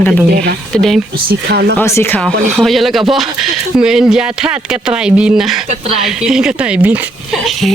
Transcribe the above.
กันตรงนี้จะแดง สีขาวแล้ว อ๋อสีขาวอ๋อเยอะแล้วก็พ่อเหมือนยาธาตุกระต่ายบินนะ กระต่ายบิน กระต่ายบิน